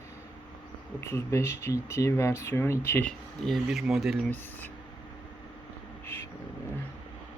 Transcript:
35 GT versiyon 2 diye bir modelimiz. Şöyle.